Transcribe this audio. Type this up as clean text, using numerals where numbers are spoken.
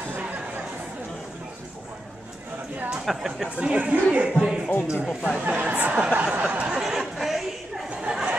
See if you get paid. Old people 5 minutes.